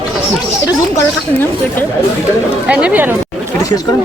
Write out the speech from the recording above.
এটা জুম করার কাছে নিলাম প্লেটে। এটা শেষ করেন।